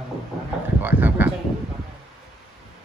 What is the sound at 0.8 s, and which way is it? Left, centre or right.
Speech, centre.